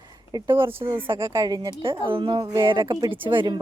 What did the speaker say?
ഇട്ട് കുറച്ച് ദിവസമൊക്കെ കഴിഞ്ഞിട്ട് അതൊന്ന് വേരൊക്കെ പിടിച്ച് വരുമ്പോൾ.